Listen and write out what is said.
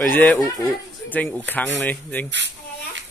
这有有这有空咧，这。